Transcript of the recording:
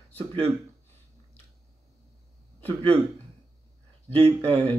စွန့်ပြုတ် စွန့်ပြုတ် deep and.